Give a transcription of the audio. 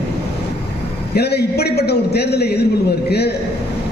எனவே இப்படிப்பட்ட ஒரு தேர்தலை எதிர்கொள்வதற்கு.